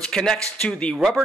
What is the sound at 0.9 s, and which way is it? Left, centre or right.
Speech, centre.